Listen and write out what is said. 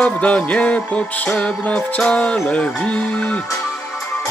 Prawda niepotrzebna wcale mi.